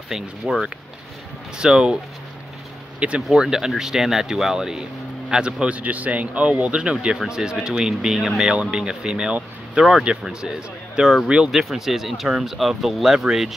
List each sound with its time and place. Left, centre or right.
0.1 s speech: centre
3.3 s speech: centre
11.5 s speech: centre